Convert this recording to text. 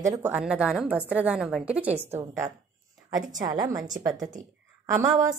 పేదలకు అన్నదానం, వస్త్రదానం వంటివి చేస్తూ ఉంటారు. అది చాలా మంచి పద్ధతి. అమావాస్య.